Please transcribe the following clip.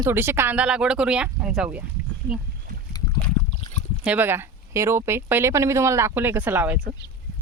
थोडीशी कांदा लागवड करूया आणि जाऊया. ठीक आहे. हे बघा, हे रोप आहे. पहिले पण मी तुम्हाला दाखवलंय कसं लावायचं.